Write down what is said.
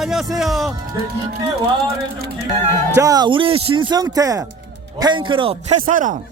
안녕하세요. 자, 우리 신성태 팬클럽 태사랑.